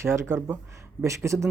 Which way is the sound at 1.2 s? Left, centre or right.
Right.